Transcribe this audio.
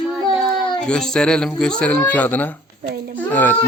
Gösterelim, gösterelim kağıdını. Böyle. Evet.